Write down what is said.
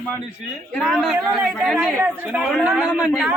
200 మంది.